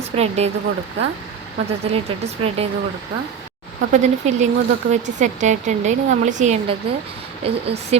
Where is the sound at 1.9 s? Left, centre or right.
Right.